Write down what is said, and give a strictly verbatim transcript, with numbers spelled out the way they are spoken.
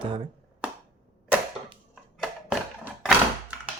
হবে।